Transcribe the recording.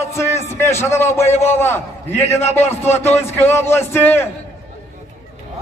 Смешанного боевого единоборства Тульской области.